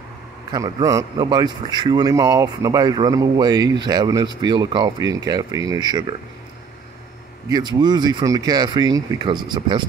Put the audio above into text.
Kind of drunk. Nobody's shooing him off. Nobody's running him away. He's having his fill of coffee and caffeine and sugar. Gets woozy from the caffeine because it's a pest.